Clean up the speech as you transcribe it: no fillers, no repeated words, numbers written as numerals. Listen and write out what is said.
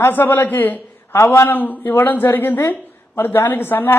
మహాసభలకి ఆహ్వానం ఇవ్వడం జరిగింది. మరి దానికి సన్నాహ.